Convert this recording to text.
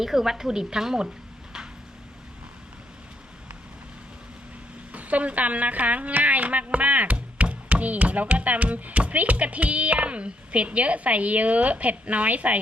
นี่คือวัตถุดิบทั้งหมด ส้มตำนะคะ ง่ายมากๆ นี่เราก็ตำพริกกระเทียม เผ็ดเยอะใส่เยอะ เผ็ดน้อยใส่